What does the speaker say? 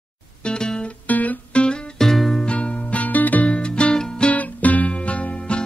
(no speech)